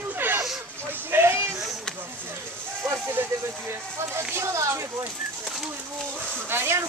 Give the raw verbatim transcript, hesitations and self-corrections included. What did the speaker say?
Várjál.